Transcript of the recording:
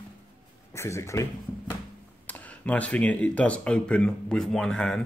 Physically. Nice thing, it does open with one hand.